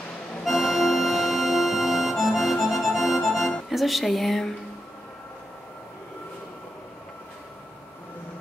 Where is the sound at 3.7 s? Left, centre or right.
Centre.